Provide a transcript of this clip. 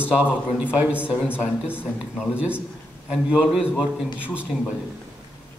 Staff of 25 is 7 scientists and technologists, and we always work in shoestring budget.